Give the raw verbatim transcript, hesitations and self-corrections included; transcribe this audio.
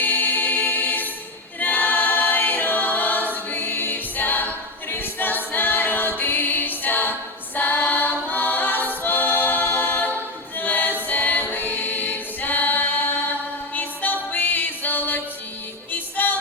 Рай розвився, Христос народився, сам Господь звеселився. І стовпи золоті, і.